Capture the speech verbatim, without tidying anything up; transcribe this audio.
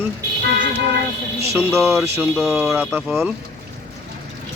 সুন্দর সুন্দর আতা ফল।